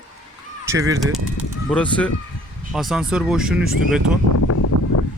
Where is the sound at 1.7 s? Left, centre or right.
Centre.